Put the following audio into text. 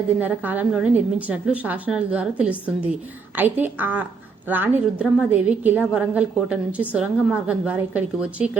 ఏడాదిన్నర కాలంలోనే నిర్మించినట్లు శాసనాల ద్వారా తెలుస్తుంది. అయితే ఆ రాణి రుద్రమ్మదేవి ఖిలా వరంగల్ కోట నుంచి సొరంగ మార్గం ద్వారా ఇక్కడికి వచ్చి ఇక్కడ